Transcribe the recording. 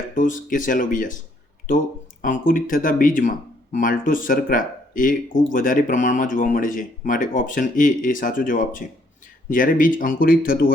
Lactose કે સેલોબિયસ? તો અંકુરિત થતા બીજમાં માલ્ટોઝ શર્કરા એ ખૂબ વધારે પ્રમાણમાં જોવા મળે છે, માટે ઓપ્શન એ એ સાચો જવાબ છે. જ્યારે બીજ અંકુરિત થતું હોય.